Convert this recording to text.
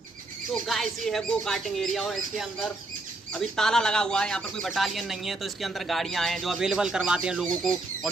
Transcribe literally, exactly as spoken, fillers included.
तो गाइस ये है go karting area और इसके अंदर अभी ताला लगा हुआ है, यहाँ पर कोई बटालियन नहीं है। तो इसके अंदर गाड़ियाँ हैं जो अवेलेबल करवाते हैं लोगों को। और।